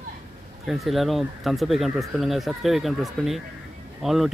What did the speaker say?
Friends எல்லோரும் Thums அப் icon press பண்ணுங்கள், subscribe icon press பண்ணி ஆல்.